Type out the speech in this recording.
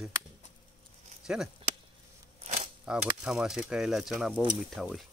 છે ને, આ ભઠ્ઠામાં શેકાયેલા ચણા બહુ મીઠા હોય.